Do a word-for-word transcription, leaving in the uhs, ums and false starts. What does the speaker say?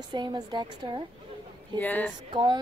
Same as Dexter. His Yeah. is gone.